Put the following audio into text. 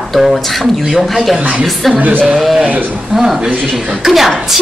또 참 유용하게 많이 쓰는데 그냥.